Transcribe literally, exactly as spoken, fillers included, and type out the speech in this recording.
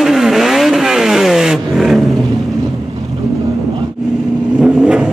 (no speech)